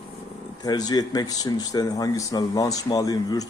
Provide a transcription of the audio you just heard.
Tercih etmek için işte hangisini alayım, Lance mı alayım, Würth.